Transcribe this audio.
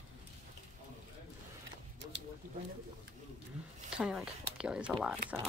Tony likes Hercules a lot, so.